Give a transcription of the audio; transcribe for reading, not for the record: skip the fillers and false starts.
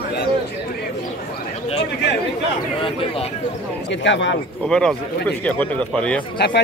De cavalo. Ô, Verozinho, o preço que é quanto das pareia? Rapaz,